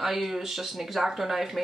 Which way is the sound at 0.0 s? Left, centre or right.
Centre.